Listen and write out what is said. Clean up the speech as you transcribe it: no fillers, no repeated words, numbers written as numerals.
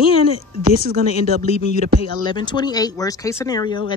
And this is going to end up leaving you to pay $11.28, worst case scenario.